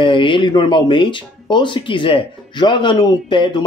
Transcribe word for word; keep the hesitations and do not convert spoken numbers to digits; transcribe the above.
ele normalmente, ou se quiser, joga num pé de uma